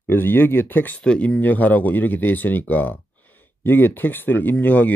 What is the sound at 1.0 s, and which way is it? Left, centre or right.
Speech, centre.